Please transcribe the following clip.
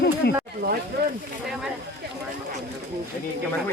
ร้อยเกิน